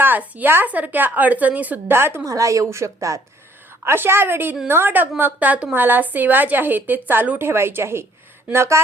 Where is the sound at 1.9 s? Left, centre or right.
Right.